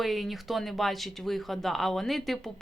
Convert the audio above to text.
ніхто не бачить виходу, а вони, типу,